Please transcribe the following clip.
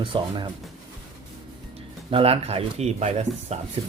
มือสองนะครับ หน้าร้านขายอยู่ที่ใบละ 30